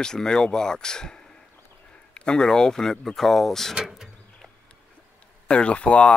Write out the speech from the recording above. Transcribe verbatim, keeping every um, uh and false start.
Here's the mailbox. I'm going to open it because there's a fly.